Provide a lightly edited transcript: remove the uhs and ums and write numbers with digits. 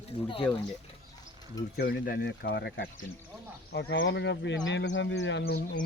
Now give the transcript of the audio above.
గుడిసే ఉండే, దాని మీద కవర్ కప్పింది. ఆ కవర్లు కప్పి ఎన్ని ఏళ్ళ సంది?